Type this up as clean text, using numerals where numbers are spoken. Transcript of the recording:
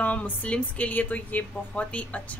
Muslims के लिए तो ये बहुत ही अच्छा।